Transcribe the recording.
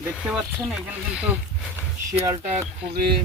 দেখতে পাচ্ছেন এখানে কিন্তু শিয়ালটা খুবই।